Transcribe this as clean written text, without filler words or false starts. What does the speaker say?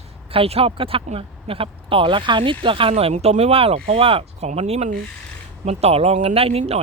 ใครชอบก็ทักมานะครับ ต่อราคานิดราคาหน่อยมึงโตไม่ว่าหรอกเพราะว่าของพันนี้มันต่อรองกันได้นิดหน่อย